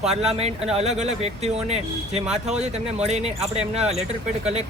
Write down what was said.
Parliament અને અલગ અલગ વ્યક્તિઓને જે માથાઓ છે તેમને મળીને આપણે એમના letter pad collect.